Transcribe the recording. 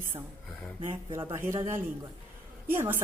Né, pela barreira da língua. E a nossa